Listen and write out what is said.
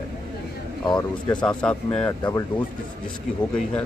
और उसके साथ साथ में डबल डोज जिसकी हो गई है।